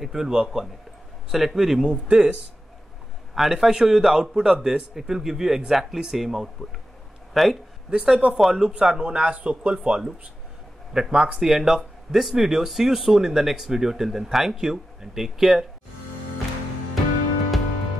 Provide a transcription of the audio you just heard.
It will work on it. So let me remove this, and if I show you the output of this, it will give you exactly same output, right? This type of for loops are known as SOQL for loops. That marks the end of this video. See you soon in the next video. Till then, thank you and take care.